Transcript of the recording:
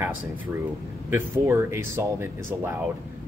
Passing through before a solvent is allowed.